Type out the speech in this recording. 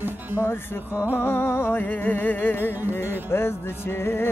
Karşı kaye bez diçe.